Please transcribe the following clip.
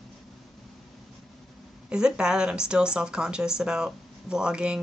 Is it bad that I'm still self-conscious about vlogging?